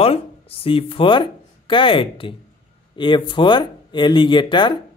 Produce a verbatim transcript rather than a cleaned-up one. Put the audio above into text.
C for cat, A for alligator.